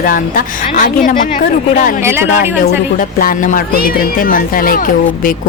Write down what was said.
ಅಂತ. ಹಾಗೆ ನಮ್ಮ ಅಕ್ಕರು ಕೂಡ ಅಲ್ಲಿ ಅವರು ಕೂಡ ಪ್ಲಾನ್ ಮಾಡ್ಕೊಂಡಿದ್ರಂತೆ, ಮಂತ್ರಾಲಯಕ್ಕೆ ಹೋಗ್ಬೇಕು.